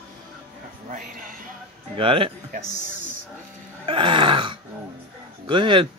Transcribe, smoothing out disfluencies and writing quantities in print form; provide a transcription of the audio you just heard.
All right. You got it? Yes. Go ahead.